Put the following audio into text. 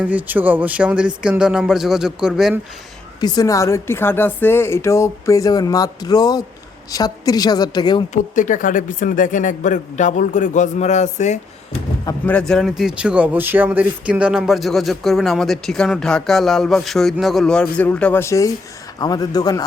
ইচ্ছুক অবশ্যই আমাদের স্ক্রিন দেওয়া নাম্বার যোগাযোগ করবেন। পিছনে আরও একটি খাট আছে, এটাও পেয়ে যাবেন মাত্র 37,000 টাকা। এবং প্রত্যেকটা খাটের পিছনে দেখেন একবারে ডাবল করে গজ মারা আছে। আপনারা যারা নিতে ইচ্ছুক অবশ্যই আমাদের স্ক্রিন দেওয়া নাম্বার যোগাযোগ করবেন। আমাদের ঠিকানা ঢাকা লালবাগ শহীদনগর লোয়ার ব্রিজের উল্টা পাশেই আমাদের দোকান।